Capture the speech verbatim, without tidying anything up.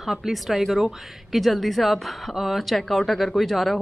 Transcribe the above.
आप please try करो कि जल्दी से आप चेकआउट अगर कोई जा रहा हो।